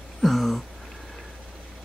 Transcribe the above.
No.